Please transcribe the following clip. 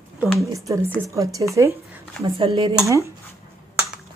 तो हम इस तरह से इसको अच्छे से मसल ले रहे हैं।